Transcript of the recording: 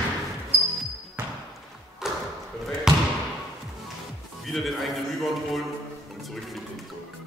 Perfekt. Wieder den eigenen Rebound holen und zurück in die Position.